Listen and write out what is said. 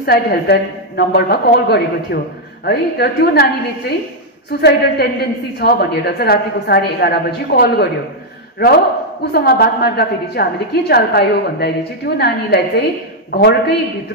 Suicide helpline नम्बरमा कल गरेको थियो है। र त्यो नानीले चाहिँ सुसाइडल टेन्डेन्सी छ भनेर चाहिँ रातिको 11:30 बजी कल गर्यो र उसँग बात मार्दाखेरि चाहिँ हामीले के चाल पायो भन्दाखेरि चाहिँ त्यो नानीलाई चाहिँ घरकै भित्र।